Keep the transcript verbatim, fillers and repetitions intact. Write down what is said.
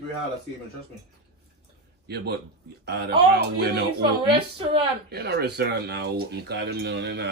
We had a same, trust me. Yeah, but order from when Oh, you mean from open. restaurant? You know, restaurant now open, cause them know they not.